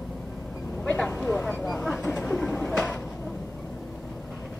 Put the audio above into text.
我被挡住了，看不到。